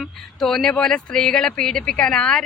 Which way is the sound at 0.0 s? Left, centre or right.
Centre.